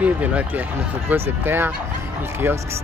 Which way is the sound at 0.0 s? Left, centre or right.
Right.